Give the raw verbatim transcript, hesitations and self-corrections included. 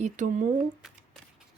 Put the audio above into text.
І тому.